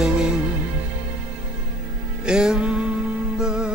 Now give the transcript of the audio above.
Singing in the